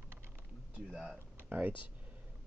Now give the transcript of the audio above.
Do that. Alright.